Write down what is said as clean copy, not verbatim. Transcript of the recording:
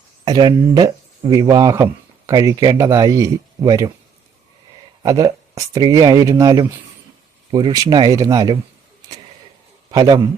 രണ്ട് വിവാഹം കഴിക്കേണ്ടതായി വരും. അത് സ്ത്രീയായിരുന്നാലും പുരുഷനായിരുന്നാലും ഫലം.